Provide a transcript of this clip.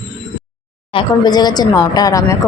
এখন বেজে গেছে 9টা, আর আমি এখন।